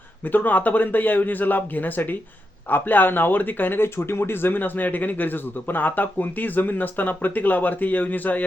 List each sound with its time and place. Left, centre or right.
0.3 s speech: left